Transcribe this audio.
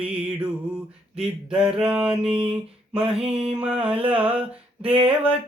వీడు దిద్దరాని మహిమల దేవకి.